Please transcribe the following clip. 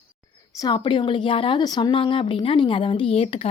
So அப்படி உங்களுக்கு யாராவது சொன்னாங்க அப்படின்னா நீங்கள் அதை வந்து ஏற்றுக்க.